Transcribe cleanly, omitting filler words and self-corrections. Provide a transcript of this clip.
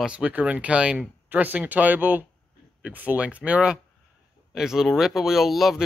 Nice wicker and cane dressing table, big full-length mirror. There's a little Ripper. We all love the